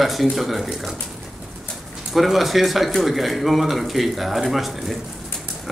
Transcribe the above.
慎重でなきゃいかん。これは制裁協議が今までの経緯がありましてね。